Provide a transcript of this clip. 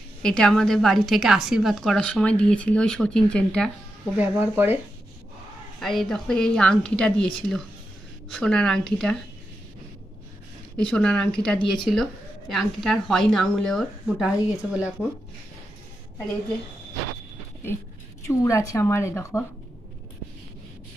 এটা আমাদের বাড়ি থেকে আশীর্বাদ করার সময় দিয়েছিল, ওই সচিন চেনটা ও ব্যবহার করে। আর এই দেখো এই আংটিটা দিয়েছিল, সোনার আংটিটা, এই সোনার আংটিটা দিয়েছিল। এই আংটিটা আর হয় না আঙুলে, ওর মোটা হয়ে গেছে বলে এখন। আর এই যে এই চূড় আছে আমার, এই দেখো।